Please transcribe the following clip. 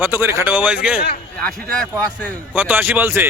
কত করে খাটো বাবু আজকে? 80 টাকা আছে। কত 80 বলছে?